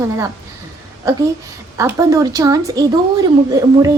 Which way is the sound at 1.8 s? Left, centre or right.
Centre.